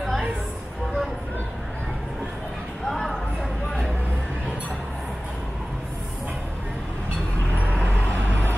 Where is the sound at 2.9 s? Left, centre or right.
Centre.